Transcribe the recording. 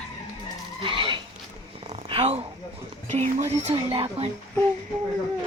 हाव, ट्रेनमध्ये चढले आपण.